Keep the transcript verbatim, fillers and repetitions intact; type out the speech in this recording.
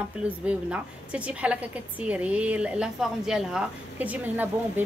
زويونه، تجي بحال هكا كتيري la forme ديالها، كتجي من هنا bombée.